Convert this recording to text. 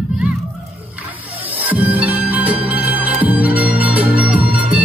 (no speech)